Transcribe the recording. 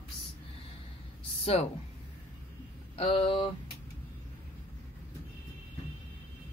So,